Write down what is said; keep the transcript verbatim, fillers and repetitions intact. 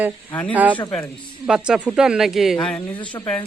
হ্যাঁ, নিজস্ব প্যারেন্টস। বাচ্চা ফুটান নাকি? হ্যাঁ, নিজস্ব প্যারেন্টস।